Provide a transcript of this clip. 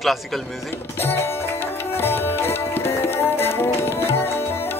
Classical music.